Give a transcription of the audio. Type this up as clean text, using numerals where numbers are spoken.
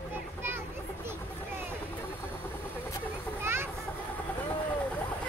It's about the stick. It's fast.